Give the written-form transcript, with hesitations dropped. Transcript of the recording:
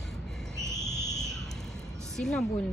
Сильно больно?